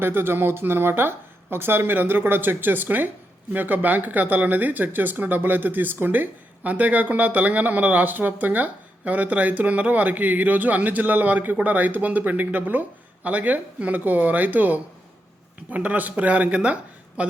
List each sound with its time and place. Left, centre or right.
0.0 s speech: right